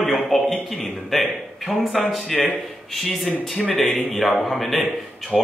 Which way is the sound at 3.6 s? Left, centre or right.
Left.